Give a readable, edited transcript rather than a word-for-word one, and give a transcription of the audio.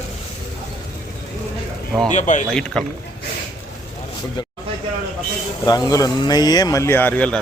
Light colour. రంగులు ఉన్నాయే మళ్ళీ 6000.